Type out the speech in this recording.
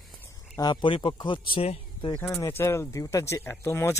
পরিপক্ক হচ্ছে। তো এখানে ন্যাচারাল ভিউটা যে এত মজা।